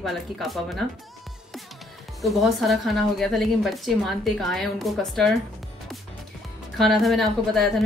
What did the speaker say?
पालक की कापा बना, तो बहुत सारा खाना हो गया था। लेकिन बच्चे मानते कहाँ हैं, उनको कस्टर्ड खाना था, मैंने आपको बताया था।